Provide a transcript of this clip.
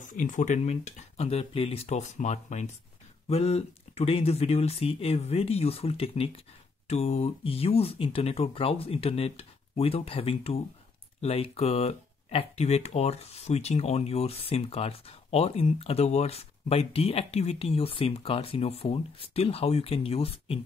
Infotainment under playlist of SmartMinds. Well, today in this video we'll see a very useful technique to use internet or browse internet without having to activate or switching on your SIM cards, or in other words, by deactivating your SIM cards in your phone, still how you can use